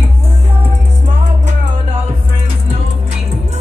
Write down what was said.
Small world, all the friends know me.